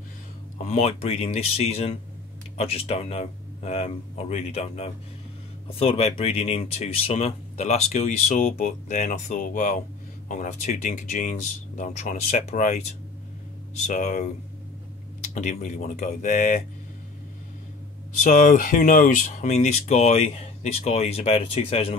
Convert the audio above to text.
I might breed him this season. I just don't know. I really don't know. I thought about breeding him to Summer, the last girl you saw, but then I thought, well, I'm going to have two Dinka genes that I'm trying to separate, so I didn't really want to go there. So who knows? I mean, this guy is about a 2000.